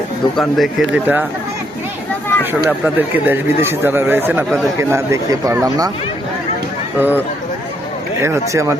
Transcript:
দোকান দেখে, যেটা আসলে আপনাদেরকে দেশ বিদেশে যারা রয়েছেন আপনাদেরকে না দেখিয়ে পারলাম না। তো এ হচ্ছে আমাদের।